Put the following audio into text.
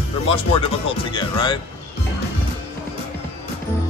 They're much more difficult to get, right?